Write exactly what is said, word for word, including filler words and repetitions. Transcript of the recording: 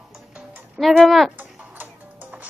Knock him up.